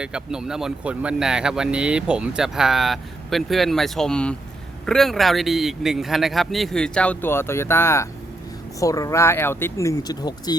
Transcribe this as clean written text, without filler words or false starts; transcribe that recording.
กับหนุ่มน้ำมนต์คนมันนาครับ วันนี้ผมจะพาเพื่อนๆมาชมเรื่องราวดีๆอีกหนึ่งคันนะครับ นี่คือเจ้าตัว Toyota Corolla Altis 1.6G.